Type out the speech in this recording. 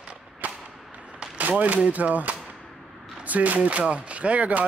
9 Meter, 10 Meter, schräger gehalten.